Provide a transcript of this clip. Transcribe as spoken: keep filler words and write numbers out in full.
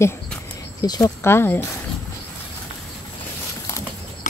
Chỉ cho cá rồi.